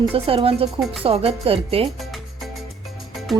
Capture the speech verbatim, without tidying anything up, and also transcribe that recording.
तुमचं सर्वांचं खूप स्वागत करते.